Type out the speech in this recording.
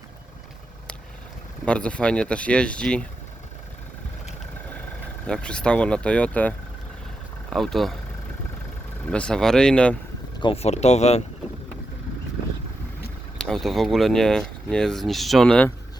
Bardzo fajnie też jeździ. Jak przystało na Toyotę. Auto bezawaryjne, komfortowe. Auto w ogóle nie jest zniszczone.